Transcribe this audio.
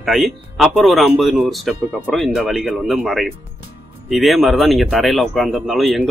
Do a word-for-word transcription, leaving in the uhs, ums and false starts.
ஆகி அப்புறம் ஒரு ஐம்பது நூறு ஸ்டெப்புக்கு அப்புறம் இந்த வலிகள் வந்து மறையும். இதே மாதிரிதான் நீங்க தரையில உட்காந்துருந்தாலும் எங்க